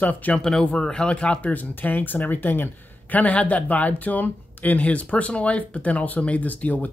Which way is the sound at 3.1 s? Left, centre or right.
Left.